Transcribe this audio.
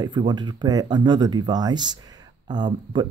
If we wanted to pair another device, but